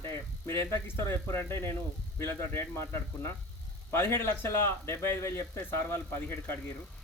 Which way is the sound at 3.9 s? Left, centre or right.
Left.